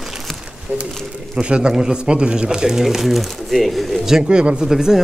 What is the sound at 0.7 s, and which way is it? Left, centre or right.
Speech, right.